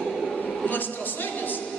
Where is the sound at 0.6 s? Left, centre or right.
Left.